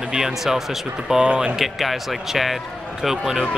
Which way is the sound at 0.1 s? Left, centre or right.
Centre.